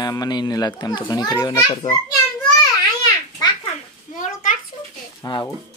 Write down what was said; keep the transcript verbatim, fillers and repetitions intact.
મને નહીં લાગતા એમ તો ઘણી ખરી નકર તો. હા.